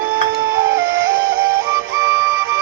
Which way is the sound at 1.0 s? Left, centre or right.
Right.